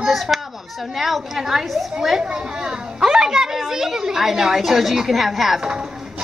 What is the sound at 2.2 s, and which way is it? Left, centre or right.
A child's voice, centre.